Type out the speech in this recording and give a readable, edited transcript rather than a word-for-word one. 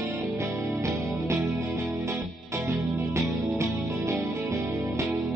(no speech)